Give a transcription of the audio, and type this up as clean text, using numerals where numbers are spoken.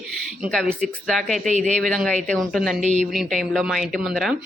ఇంకా అవి 6 దాకా అయితే ఇదే విధంగా అయితే ఉంటుందండి ఈవినింగ్ టైంలో మా ఇంటి ముందర.